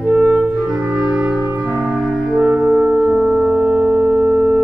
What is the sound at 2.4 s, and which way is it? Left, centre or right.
Music, centre.